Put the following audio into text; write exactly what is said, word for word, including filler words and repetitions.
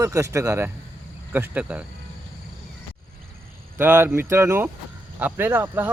कष्ट करा, कष्ट करा. तर मित्रांनो, आपल्याला आपला हा.